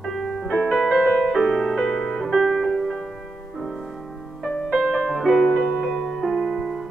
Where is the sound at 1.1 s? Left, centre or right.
Centre.